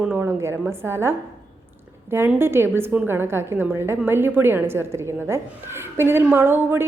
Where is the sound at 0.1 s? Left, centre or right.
Right.